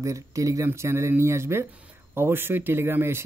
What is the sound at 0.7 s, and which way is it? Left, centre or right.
Speech, right.